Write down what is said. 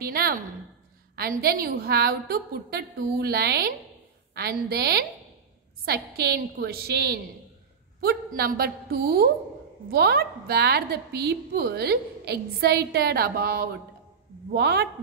And then you have to put a two line and then second question. Put number 2. What were the people excited about? What